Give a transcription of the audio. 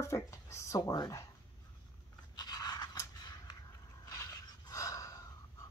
Perfect sword.